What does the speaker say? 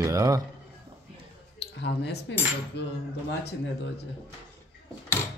A? Ali ne smijem dok domaćin ne dođe.